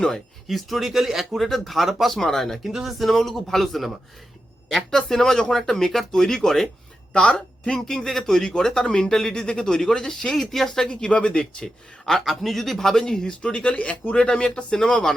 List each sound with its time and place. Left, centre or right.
0.4 s a man's voice: centre
1.2 s speech: centre
2.1 s speech: centre
2.6 s speech: centre
3.1 s speech: centre
4.9 s speech: centre
7.1 s speech: left
7.7 s speech: centre
10.8 s speech: left
12.0 s speech: centre
13.4 s speech: left
14.3 s speech: left